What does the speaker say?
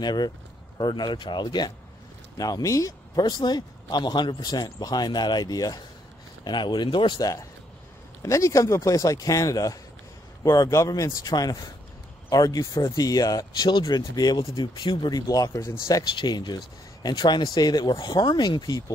Never hurt another child again. Now, me, personally, I'm 100% behind that idea, and I would endorse that. And then you come to a place like Canada, where our government's trying to argue for the children to be able to do puberty blockers and sex changes, and trying to say that we're harming people.